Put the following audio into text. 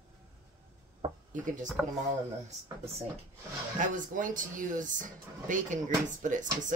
You can just put them all in the sink. I was going to use bacon grease, but it specifically